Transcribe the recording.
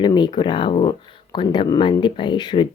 మీకు రావు. కొంతమందిపై.